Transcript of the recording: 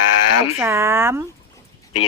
63 4